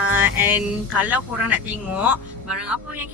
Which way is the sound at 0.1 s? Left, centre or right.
Centre.